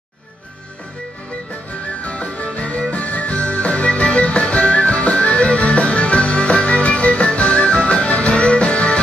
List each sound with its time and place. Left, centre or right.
2.0 s music: left